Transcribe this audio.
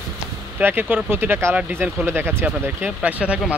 তো এক এক করে প্রতিটা কালার ডিজাইন খুলে দেখাচ্ছি আপনাদেরকে। প্রাইসটা থাকবে।